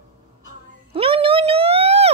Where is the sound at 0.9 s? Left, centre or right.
Centre.